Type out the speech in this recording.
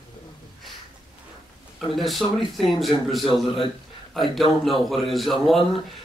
I mean, there's so many themes in Brazil that I don't know what it is. One